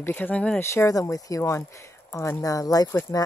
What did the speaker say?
Because I'm going to share them with you on Life with